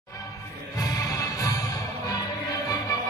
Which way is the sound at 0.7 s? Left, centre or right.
Left.